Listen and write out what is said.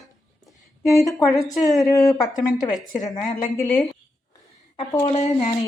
ഞാൻ ഇത് കുഴച്ച് ഒരു 10 മിനിറ്റ് വെച്ചിരുന്നേ, അല്ലെങ്കിൽ അപ്പോൾ ഞാൻ.